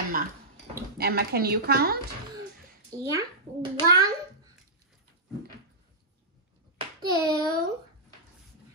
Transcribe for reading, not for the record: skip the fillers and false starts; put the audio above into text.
Emma. Emma, can you count? Yeah. 1, 2.